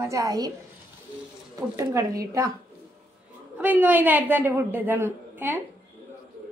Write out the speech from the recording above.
ചായയും പുട്ടും കടലിട്ടാ. അപ്പോൾ ഇന്ന് വൈകുന്നേരത്തെ എന്റെ ഫുഡ് ഇതാണ്.